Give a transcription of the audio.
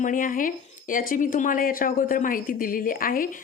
मणी आहे. याची मी तुम्हाला याच्या अगोदर माहिती दिलेली आहे.